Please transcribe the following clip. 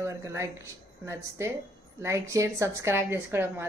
కనుక లైక్ నచ్చితే like, share, subscribe చేసుకోవడం.